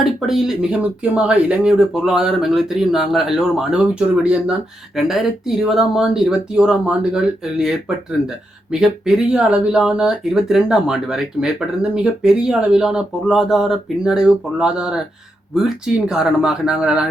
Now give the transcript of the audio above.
அடிப்படையில் மிக முக்கியமாக இலங்கையுடைய பொருளாதாரம் எங்களுக்கு தெரியும், நாங்கள் எல்லோரும் அனுபவிச்ச ஒரு விடயம்தான். 2020ஆம் ஆண்டு 21ஆம் ஆண்டுகள் ஏற்பட்டிருந்த மிகப்பெரிய அளவிலான 22ஆம் ஆண்டு வரைக்கும் ஏற்பட்டிருந்த மிக பெரிய அளவிலான பொருளாதார பின்னடைவு, பொருளாதார வீழ்ச்சியின் காரணமாக நாங்கள்